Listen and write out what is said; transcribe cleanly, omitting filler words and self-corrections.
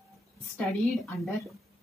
Studied under.